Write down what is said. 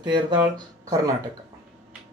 Teradal, Karnataka.